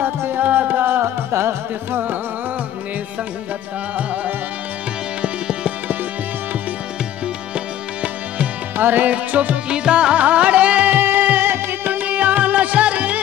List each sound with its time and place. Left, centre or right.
0.0 s music: right
0.4 s music: right
1.0 s music: right
5.2 s music: right
7.5 s music: right
8.7 s music: right
10.9 s music: right
12.0 s music: right